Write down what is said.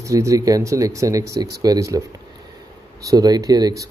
3 3 cancel, x and x, x square is left. So right here x.